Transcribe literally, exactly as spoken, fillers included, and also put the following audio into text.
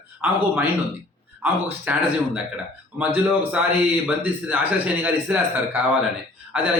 ఆమెకు మైండ్ ఉంది, ఆమెకు ఒక స్ట్రాటజీ ఉంది. అక్కడ మధ్యలో ఒకసారి బంతి ఆశా శని గారు ఇసిరేస్తారు కావాలని, అది అలా.